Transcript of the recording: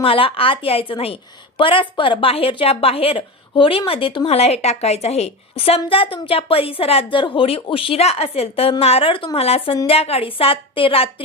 तुम्हाला आत यायचं नाही. परस्पर बाहेरच्या बाहेर होळीमध्ये तुम्हाला हे टाकायचं आहे. समजा तुमच्या परिसरात जर होळी उशिरा असेल तर नारळ तुम्हाला संध्याकाळी 7 ते रात्री.